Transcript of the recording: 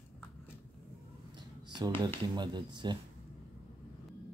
Solder की मदद से।